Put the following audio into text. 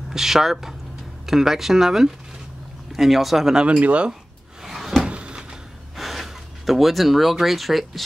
A Sharp convection oven, and you also have an oven below. The wood's in real great